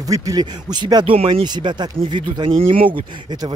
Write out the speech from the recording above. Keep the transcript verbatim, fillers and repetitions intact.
Выпили. У себя дома они себя так не ведут, они не могут этого.